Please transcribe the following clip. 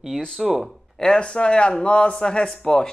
Isso. Essa é a nossa resposta.